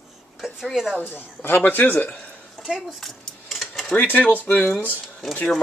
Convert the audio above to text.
Put 3 of those in. How much is it? A tablespoon. 3 tablespoons into your